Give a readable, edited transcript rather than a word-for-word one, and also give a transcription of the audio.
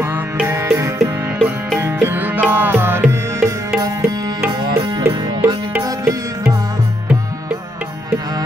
بلکہ دلداری رسی۔ من کدی زانتا منا